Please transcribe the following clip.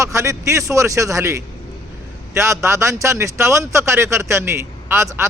खाली 30 वर्ष झाली, त्या दादांच्या निष्ठावंत कार्यकर्त्यांनी आज.